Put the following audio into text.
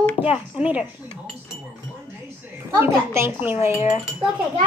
Yeah, I made it. You can thank me later. Okay, guys.